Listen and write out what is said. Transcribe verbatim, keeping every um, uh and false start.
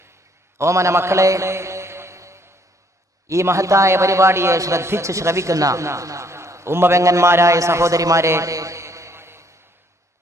ഓമന മക്കളെ, ഈ മഹത്തായ പരിപാടിയെ ശ്രദ്ധിച്ച് ശ്രവിക്കുന്ന ഉമ്മപെങ്ങന്മാരായ സഹോദരിമാരെ.